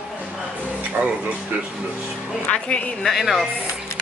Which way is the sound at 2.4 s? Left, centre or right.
Left.